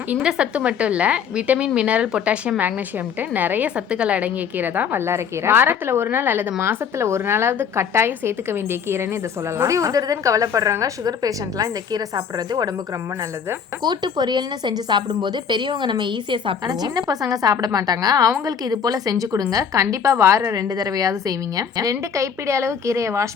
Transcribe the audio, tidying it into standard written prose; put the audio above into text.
இந்த சத்து மட்டும் இல்லை, vitamin, mineral, potassium, மேக்னீசியம்ட்டு நிறைய சத்துக்கள் அடங்கிய கீரை தான் வல்லாரக்கீரை. வாரத்தில் ஒரு நாள் அல்லது மாசத்துல ஒரு நாளாவது கட்டாயம் சேர்த்துக்க வேண்டிய கீரைன்னு இதை சொல்லலாம். முடி உதிருதுன்னு கவலைப்படுறவங்க, சுகர் பேஷண்ட்லாம் இந்த கீரை சாப்பிட்றது உடம்புக்கு ரொம்ப நல்லது. கூட்டு பொரியல்னு செஞ்சு சாப்பிடும்போது பெரியவங்க நம்ம ஈஸியாக சாப்பிடலாம். ஆனால் சின்ன பசங்க சாப்பிட மாட்டாங்க. அவங்களுக்கு இது போல செஞ்சு கொடுங்க. கண்டிப்பாக வாரம் 2 தடவையாவது செய்வீங்க. 2 கைப்பிடி அளவு கீரையை வாஷ்.